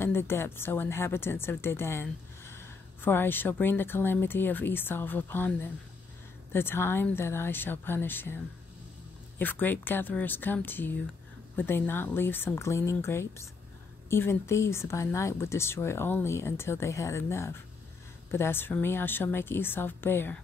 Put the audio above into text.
In the depths, O inhabitants of Dedan, for I shall bring the calamity of Esau upon them, the time that I shall punish him. If grape gatherers come to you, would they not leave some gleaning grapes? Even thieves by night would destroy only until they had enough. But as for me, I shall make Esau bare.